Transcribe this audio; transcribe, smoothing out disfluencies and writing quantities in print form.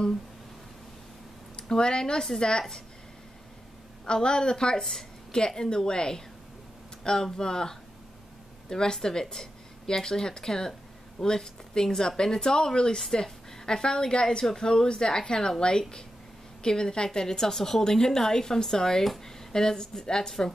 What I noticed is that a lot of the parts get in the way of the rest of it. You actually have to kind of lift things up, and it's all really stiff. I finally got into a pose that I kind of like, given the fact that it's also holding a knife. I'm sorry. And that's from